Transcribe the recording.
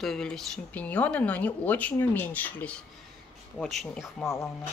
Готовились шампиньоны, но они очень уменьшились. Очень их мало у нас.